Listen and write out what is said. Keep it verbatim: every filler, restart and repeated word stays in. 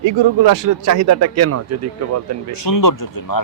এই গরুগুলো আসলে চাহিদাটা কেন, যদি একটু বলতেন বেশি? সৌন্দর্যের জন্য। আর।